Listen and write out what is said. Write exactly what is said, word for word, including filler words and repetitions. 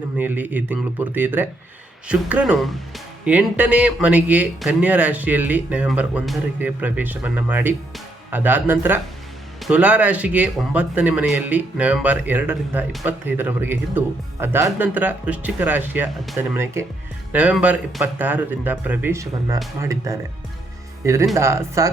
ಮನೆಯಲ್ಲಿ ಈ ತಿಂಗಳು ಪೂರ್ತಿ ಇದ್ದರೆ, ಶುಕ್ರನು ಎಂಟನೇ ಮನೆಗೆ ಕನ್ಯಾ ರಾಶಿಯಲ್ಲಿ ನವೆಂಬರ್ ಒಂದರಿಗೆ ಪ್ರವೇಶವನ್ನು ಮಾಡಿ, ಅದಾದ ನಂತರ ತುಲಾ ರಾಶಿಗೆ ಒಂಬತ್ತನೇ ಮನೆಯಲ್ಲಿ ನವೆಂಬರ್ ಎರಡರಿಂದ ಇಪ್ಪತ್ತೈದರವರೆಗೆ ಇದ್ದು, ಅದಾದ ನಂತರ ವೃಶ್ಚಿಕ ರಾಶಿಯ ಹತ್ತನೇ ಮನೆಗೆ ನವೆಂಬರ್ ಇಪ್ಪತ್ತಾರರಿಂದ ಪ್ರವೇಶವನ್ನು ಮಾಡಿದ್ದಾನೆ. ಇದರಿಂದ.